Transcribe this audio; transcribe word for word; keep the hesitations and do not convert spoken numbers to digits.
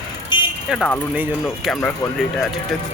এটা আলু নেই জন্য ক্যামেরার কোয়ালিটিটা ঠিকঠাক।